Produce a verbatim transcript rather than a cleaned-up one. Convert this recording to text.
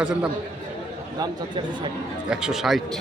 আছেন দাম? দাম চাচ্ছে একশো ষাট। একশো ষাট।